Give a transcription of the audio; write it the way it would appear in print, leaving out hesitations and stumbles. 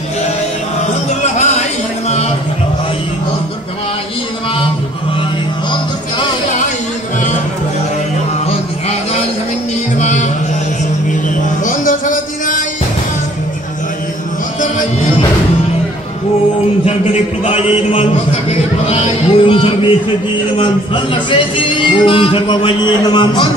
ഓം ദുർലഭായ നമഃ. ഓം ദുർഗമായ നമഃ. ഓം ദുർഗായ നമഃ. ഓം ദുരാചാരശമന്യേ നമഃ. ഓം ദോഷവതിനായ നമഃ. ഓം സർവജ്ഞ ഓം സർഗതിപ്രദായൈ നമഃ. ഓം സർവേശ്വര്യൈ നമഃ. ഓം സർവമയേ നമഃ.